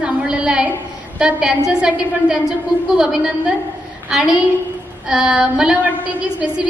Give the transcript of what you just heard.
सांभाळलेलं आहे, तर त्यांच्यासाठी पण त्यांचं खूप खूप अभिनंदन. आणि मला वाटते की स्पेसिफिक.